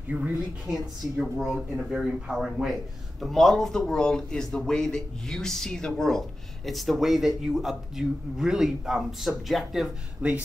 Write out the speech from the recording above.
You really can't see your world in a very empowering way. The model of the world is the way that you see the world. It's the way that you really subjectively